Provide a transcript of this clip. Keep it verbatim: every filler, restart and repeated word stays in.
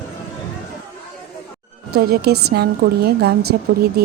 তোজোকে স্নান করিয়ে গামছা পরিয়ে দিয়ে।